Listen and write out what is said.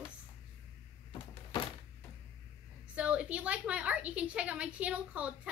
So if you like my art, you can check out my channel called